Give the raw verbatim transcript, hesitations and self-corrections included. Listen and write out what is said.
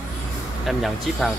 Em nhận ship hàng.